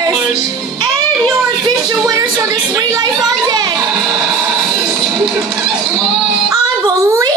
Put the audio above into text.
And your official winners of this Real Life on Deck. Unbelievable!